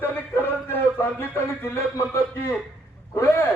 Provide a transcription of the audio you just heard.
त्यांनी खरंच सांगलीत आणि जिल्ह्यात म्हणतात की खुळे.